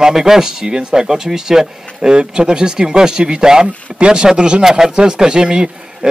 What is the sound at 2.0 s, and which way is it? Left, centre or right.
Speech, right.